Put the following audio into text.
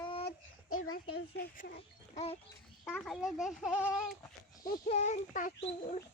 এই পাশে তাহলে দেখেন দেখেন পাখি।